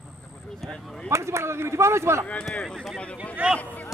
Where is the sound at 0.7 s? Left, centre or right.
Centre.